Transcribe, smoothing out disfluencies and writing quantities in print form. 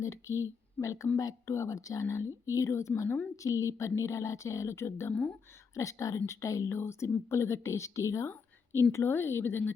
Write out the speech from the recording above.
అందరికీ welcome back to our channel. ఈరోజు మనం చిల్లీ పన్నీర్ ఎలా చేయాలో చూద్దాము. రెస్టారెంట్ స్టైల్లో సింపుల్గా టేస్టీగా ఇంట్లో ఏ విధంగా.